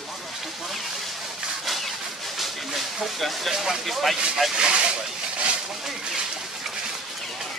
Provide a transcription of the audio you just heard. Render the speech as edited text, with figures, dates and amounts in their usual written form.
គេមានធុកចាក់ខ្លាំងគេបែកបែក។